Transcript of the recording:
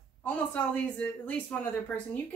Almost all these, at least one other person. You